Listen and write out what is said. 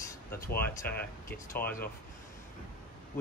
That's why it gets tyres off.